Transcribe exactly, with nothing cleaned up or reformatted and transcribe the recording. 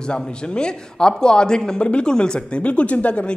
Examination में आपको आधे एक नंबर बिल्कुल मिल सकते हैं, बिल्कुल चिंता करने।